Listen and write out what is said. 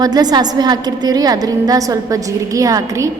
ಮೊದಲೇ ಸಾಸಿವೆ ಹಾಕಿರ್ತೀವಿ ರೀ, ಅದರಿಂದ ಸ್ವಲ್ಪ ಜೀರಿಗೆ ಹಾಕ್ರಿ.